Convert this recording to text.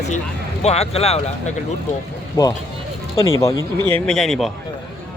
สิบ่หักก็เล่าละแล้วก็หลุดโบก บ่ ตัวนี้บ่ แม่ใหญ่นี่บ่ เออ